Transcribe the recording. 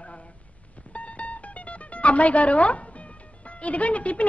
అమ్మాయి గారు, ఇదిగోండి టిఫిన్.